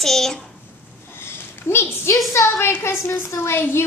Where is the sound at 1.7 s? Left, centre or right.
Left.